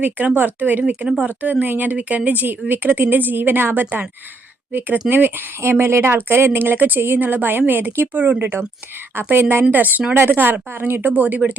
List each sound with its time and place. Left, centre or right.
0.3 s a woman's voice: right
5.0 s a woman's voice: right
5.9 s a woman's voice: right